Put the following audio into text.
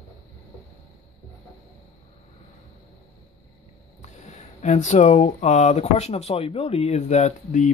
And so the question of solubility is that the